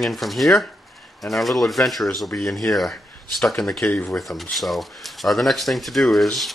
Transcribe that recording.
In from here, and our little adventurers will be in here, stuck in the cave with them. So the next thing to do is